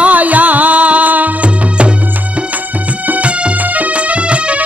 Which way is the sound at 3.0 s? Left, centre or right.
Right.